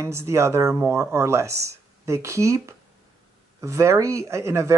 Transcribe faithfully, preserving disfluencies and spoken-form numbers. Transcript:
The other more or less. They keep very in a very